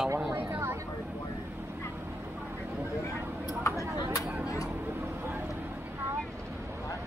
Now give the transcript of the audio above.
Quá.